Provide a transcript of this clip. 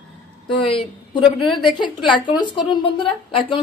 তো এই পুরো ভিডিওটা দেখে একটু লাইক কমেন্টস করুন বন্ধুরা, লাইক কমেন্টস।